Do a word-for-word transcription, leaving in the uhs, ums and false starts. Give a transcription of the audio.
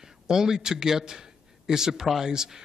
Only to get a surprise.